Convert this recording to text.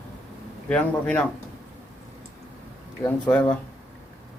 เหลืองบ่พี่น้อง เหลืองสวยบ่